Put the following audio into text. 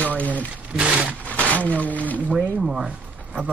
Joy and experience. I know way more about.